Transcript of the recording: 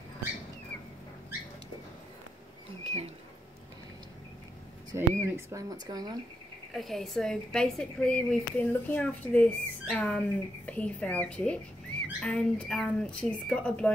Okay. So you want to explain what's going on? Okay, so basically we've been looking after this peafowl chick, and she's got a blown